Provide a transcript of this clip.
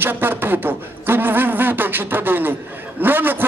Già partito, quindi vi invito cittadini, non.